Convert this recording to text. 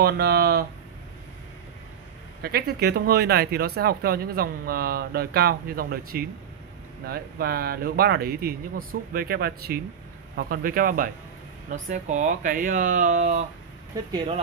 Còn cái cách thiết kế thông hơi này thì nó sẽ học theo những cái dòng đời cao như dòng đời 9. Đấy, và nếu bác nào để ý thì những con sub WA9 hoặc con WA7 nó sẽ có cái thiết kế đó là.